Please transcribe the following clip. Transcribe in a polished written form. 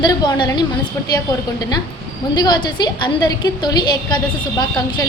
అందరూ బాగుండాలని మనస్ఫూర్తిగా కోరుకుంటున్నా. ముందుగా వచ్చేసి అందరికీ తొలి ఏకాదశి శుభాకాంక్షలు.